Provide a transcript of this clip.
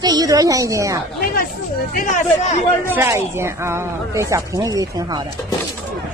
这鱼多少钱一斤啊？这个12一斤啊，这小平鱼挺好的。